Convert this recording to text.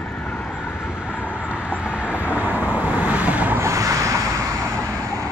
(no speech)